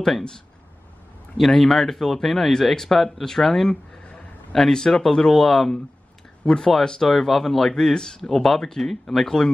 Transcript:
Philippines. You know, he married a Filipina, he's an expat Australian, and he set up a little wood fire stove oven like this, or barbecue, and they call him